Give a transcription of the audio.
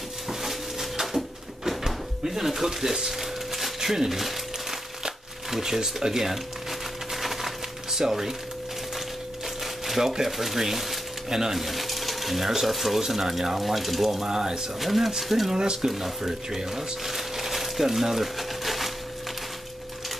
We're going to cook this Trinity, which is, again, celery, bell pepper, green, and onion. And there's our frozen onion. I don't like to blow my eyes up. And that's, you know, that's good enough for the three of us. It's got another.